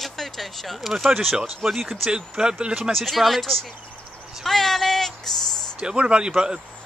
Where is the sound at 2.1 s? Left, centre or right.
Centre.